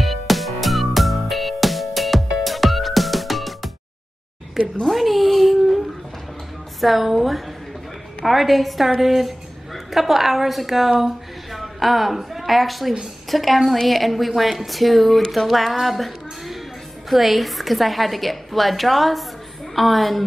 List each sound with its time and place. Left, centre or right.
0.0 s music: centre
4.8 s a sound: centre
6.8 s a woman's voice: centre